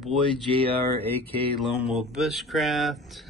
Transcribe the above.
Boy JR, aka Lone Wolf Bushcraft.